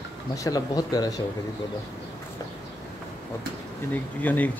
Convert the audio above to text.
ماشاءاللہ، بہت پیارا شوق ہے جی تہاڈا اور یونیک یونیک۔